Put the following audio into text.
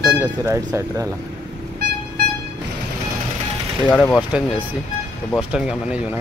Stand ଯାଏସି right ସାଇଡ଼୍ରେ ହେଲା। ତ ଇଆଡ଼େ ବସ୍ ଷ୍ଟାଣ୍ଡ ଯାଏସି, ତ ବସ୍ ଷ୍ଟାଣ୍ଡକେ ଆମେ ନାଇଁ ଯିମୁ ନା।